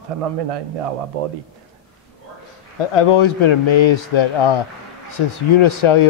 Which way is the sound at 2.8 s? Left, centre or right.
Left.